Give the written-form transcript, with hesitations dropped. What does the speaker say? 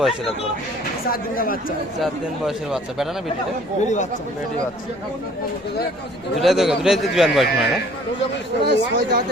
বয়সের একবারে? 4 দিন বাচ্চা। 4 দিন বয়সের বাচ্চা। বেটা না বেটিটা? বেটি বাচ্চা। বেটি বাচ্চা। দুটাই তো জুয়ান বয়স মনে হয় না? 6 দাঁত।